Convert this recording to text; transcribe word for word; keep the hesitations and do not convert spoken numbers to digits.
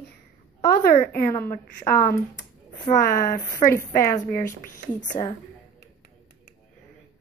Other anima, um, Freddy Fazbear's Pizza.